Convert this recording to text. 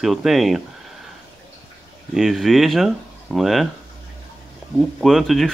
Que eu tenho. E veja, né, o quanto de